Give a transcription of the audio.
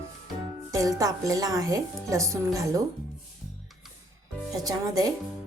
तेल तापलेलं आहे, लसूण घालू. ह्याच्यामध्ये.